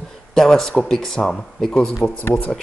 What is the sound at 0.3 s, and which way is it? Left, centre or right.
Speech, centre.